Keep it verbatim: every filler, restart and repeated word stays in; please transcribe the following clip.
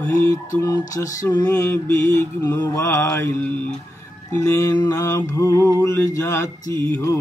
ही तुम चश्मे bag mobile लेना भूल जाती हो।